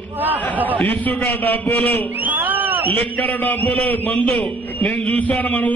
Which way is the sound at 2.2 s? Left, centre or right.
Right.